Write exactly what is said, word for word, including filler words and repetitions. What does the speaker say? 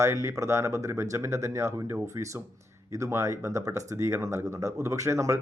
Israeli പ്രധാനമന്ത്രി Benjamin നെതന്യാഹുവിന്റെ ഓഫീസും ഇതുമായി ബന്ധപ്പെട്ട സ്ഥിരീകരണം നൽകുന്നുണ്ട്. ഒരുപക്ഷേ നമ്മൾ.